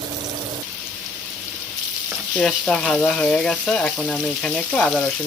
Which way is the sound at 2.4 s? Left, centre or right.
Centre.